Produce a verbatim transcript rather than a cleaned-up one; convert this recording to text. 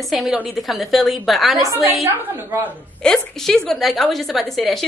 Sammy don't need to come to Philly, but honestly, Drama come to Groton. It's she's going like I was just about to say that she's.